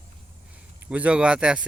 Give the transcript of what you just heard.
ওই জগতে আছে।